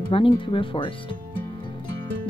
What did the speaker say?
Running through a forest.